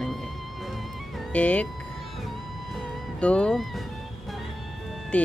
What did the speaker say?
1 2 3।